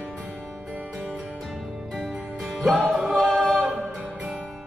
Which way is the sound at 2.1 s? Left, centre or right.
Right.